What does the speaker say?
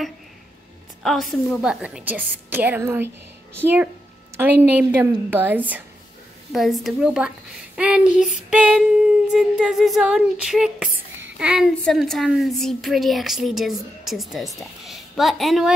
It's an awesome robot. Let me just get him right here. I named him Buzz. Buzz the robot. And he spins and does his own tricks. And sometimes he pretty actually just does that. But anyway.